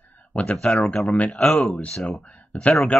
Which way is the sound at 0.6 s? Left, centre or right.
Centre.